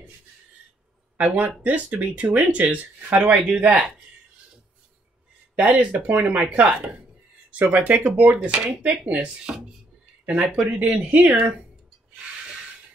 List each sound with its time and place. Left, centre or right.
1.1 s speech: right
5.7 s speech: right